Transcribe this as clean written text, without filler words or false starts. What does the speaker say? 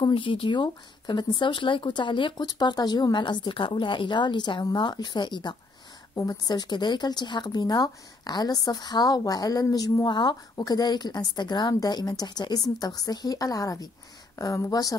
الفيديو فما تنساوش لايك وتعليق وتبارطاجيوه مع الأصدقاء والعائلة لتعم الفائدة، وما تنساوش كذلك الالتحاق بنا على الصفحة وعلى المجموعة وكذلك الانستغرام دائما تحت اسم طبخ صحي العربي. مباشرة.